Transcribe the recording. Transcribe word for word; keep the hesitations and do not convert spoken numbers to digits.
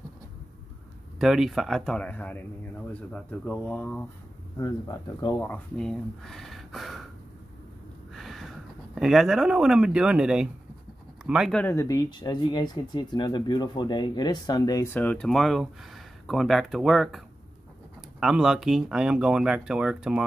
thirty-five. I thought I had it, man. I was about to go off. I was about to go off, man. Hey, guys, I don't know what I'm doing today. I might go to the beach. As you guys can see, it's another beautiful day. It is Sunday, so tomorrow, going back to work. I'm lucky. I am going back to work tomorrow.